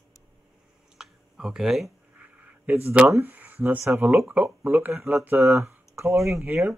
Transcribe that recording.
Okay, it's done. Let's have a look. Oh, look at the coloring here.